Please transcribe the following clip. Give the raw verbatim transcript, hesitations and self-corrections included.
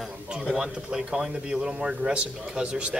Do you want the play calling to be a little more aggressive because they're stacked?